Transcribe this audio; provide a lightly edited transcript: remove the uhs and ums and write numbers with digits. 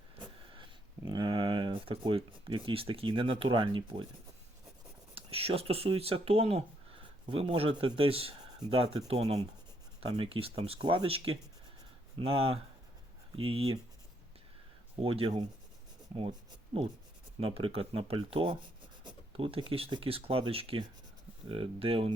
В такій якійсь такій ненатуральній позі. Що стосується тону, ви можете десь дати тоном там якісь там складочки на її одягу. От. Ну, наприклад, на пальто. Тут якісь такі складочки, де у